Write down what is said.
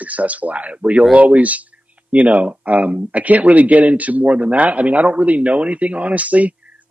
successful at it. But he'll always, you know, I can't really get into more than that. I mean, I don't really know anything, honestly.